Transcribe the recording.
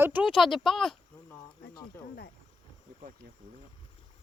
Wb rub tsho ces poob.